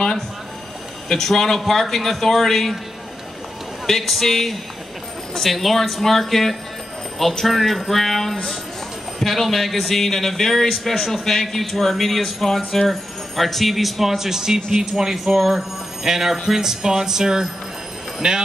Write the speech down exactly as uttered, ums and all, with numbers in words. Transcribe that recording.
Month, the Toronto Parking Authority, Bixi, Saint Lawrence Market, Alternative Grounds, Pedal Magazine, and a very special thank you to our media sponsor, our T V sponsor, C P twenty-four, and our print sponsor, Now.